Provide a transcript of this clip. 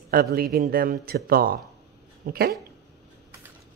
of leaving them to thaw. Okay?